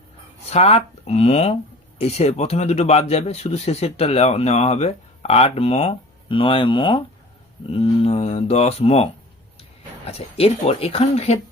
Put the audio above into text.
7 ম, এসে প্রথমে দুটো বাদ যাবে, শুধু শেষেরটা নেওয়া হবে। 8 ম, 9 ম, 10 ম। আচ্ছা, এরপর এখান।